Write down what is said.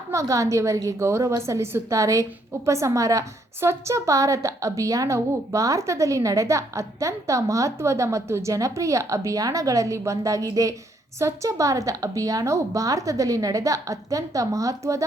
ಗಾಂಧಿಯವರಿಗೆ ಗೌರವ ಸಲ್ಲಿಸುತ್ತಾರೆ. ಉಪಸಂಹಾರ: ಸ್ವಚ್ಛ ಭಾರತ ಅಭಿಯಾನವು ಭಾರತದಲ್ಲಿ ನಡೆದ ಅತ್ಯಂತ ಮಹತ್ವದ ಮತ್ತು ಜನಪ್ರಿಯ ಅಭಿಯಾನಗಳಲ್ಲಿ ಒಂದಾಗಿದೆ. ಸ್ವಚ್ಛ ಭಾರತ ಅಭಿಯಾನವು ಭಾರತದಲ್ಲಿ ನಡೆದ ಅತ್ಯಂತ ಮಹತ್ವದ.